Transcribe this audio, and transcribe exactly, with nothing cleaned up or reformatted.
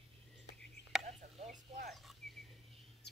That's a low squat.